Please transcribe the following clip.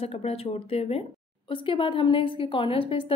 सा कपड़ा छोड़ते हुए। उसके बाद हमने इसके कॉर्नर्स पे इस तरह।